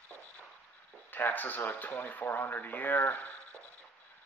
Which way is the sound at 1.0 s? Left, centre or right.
Left.